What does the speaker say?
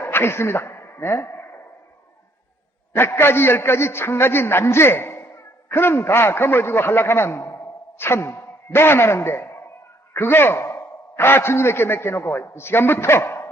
하겠습니다. 네? 100가지, 10가지, 1000가지 난제 그럼 다 거머쥐고 하려고 하면 참 녹아나는데 그거 다 주님께 맡겨놓고 이 시간부터.